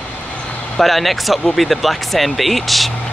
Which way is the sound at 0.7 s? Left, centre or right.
Centre.